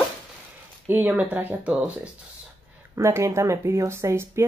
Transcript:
Y yo me traje a todos estos. Una clienta me pidió 6 piezas.